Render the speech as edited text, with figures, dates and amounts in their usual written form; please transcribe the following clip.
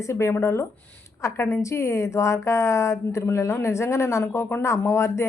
భీమడోలు, అక్కడి నుంచి ద్వారకా తిరుమలలో. నిజంగా నేను అనుకోకుండా అమ్మవారిది.